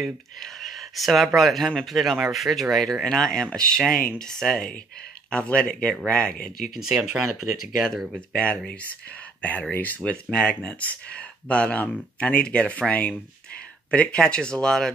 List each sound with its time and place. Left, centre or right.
0.4 s speech: centre
6.7 s speech: centre
8.4 s speech: centre